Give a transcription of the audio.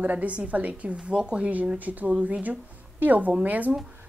Agradeci e falei que vou corrigir no título do vídeo, e eu vou mesmo.